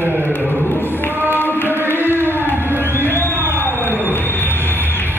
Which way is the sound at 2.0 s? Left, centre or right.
Right.